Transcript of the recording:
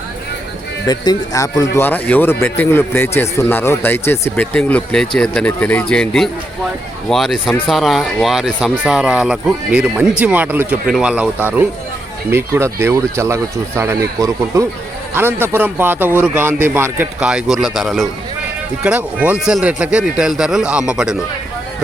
Betting యాప్ల ద్వారా ఎవరు బెట్టింగ్లు ప్లే చేస్తున్నారో దయచేసి బెట్టింగ్లు ప్లే చేయొద్దని తెలియజేయండి. వారి సంసారాలకు మీరు మంచి మాటలు చెప్పిన వాళ్ళు అవుతారు. మీకు కూడా దేవుడు చల్లగా చూస్తాడని కోరుకుంటూ, అనంతపురం పాత ఊరు గాంధీ మార్కెట్ కాయగూరల ధరలు. ఇక్కడ హోల్సేల్ రేట్లకే రిటైల్ ధరలు అమ్మబడును.